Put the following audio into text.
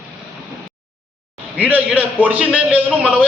ఈడ పొడిచిందేం లేదు, నువ్వు మళ్ళీ.